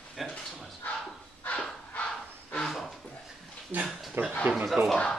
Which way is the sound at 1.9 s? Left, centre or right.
Left.